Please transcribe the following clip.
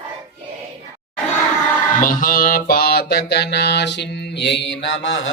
మహాపాతకనాశిన్యై నమః.